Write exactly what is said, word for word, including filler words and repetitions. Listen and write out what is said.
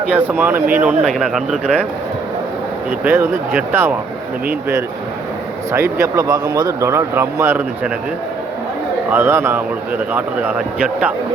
வித்தியாசமான மீன் ஒன்று நான் கண்டிருக்கிறேன். இது பேர் வந்து ஜெட்டாவாம் இந்த மீன் பேர். சைட் கேப்பில் பார்க்கும்போது டொனால்ட் ட்ரம்மாக இருந்துச்சு எனக்கு. அதுதான் நான் உங்களுக்கு இதை காட்டுறதுக்காக ஜெட்டா.